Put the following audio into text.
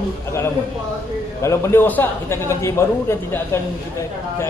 Agak lama. Kalau benda rosak, kita akan ganti yang baru dan tidak akan kita.